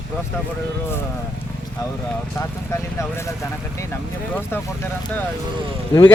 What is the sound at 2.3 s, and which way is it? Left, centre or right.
Speech, centre.